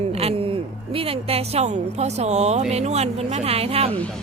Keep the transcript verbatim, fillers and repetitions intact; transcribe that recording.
อันมีตั้งแต่ช่องพศแม่นวลเพิ่นมาถ่ายทำ